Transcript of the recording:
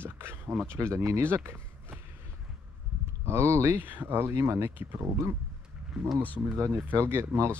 Odmah ću reći da nije nizak, ali ima neki problem. Malo su mi zadnje felge, malo.